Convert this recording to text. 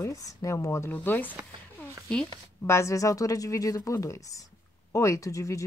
2, né, o módulo 2, e base vezes altura dividido por 2. 8 dividido